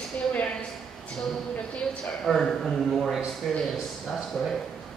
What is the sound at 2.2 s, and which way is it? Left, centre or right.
A man's voice, centre.